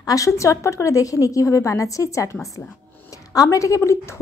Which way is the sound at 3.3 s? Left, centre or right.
Left.